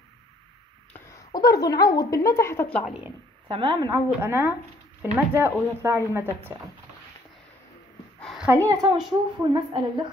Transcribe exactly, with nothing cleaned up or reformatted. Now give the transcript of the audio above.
وبرضو نعوض بالمدى حتطلع لي يعني، تمام؟ نعوض أنا في المدى ويطلع لي المدى بتاعي. خلينا تو نشوفوا المسألة.